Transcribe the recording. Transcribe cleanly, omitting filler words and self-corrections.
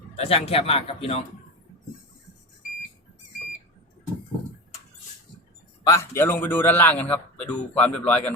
ตาช่างแคบมากครับพี่น้อง ไปเดี๋ยวลงไปดูด้านล่างกันครับ ไปดูความเรียบร้อยกัน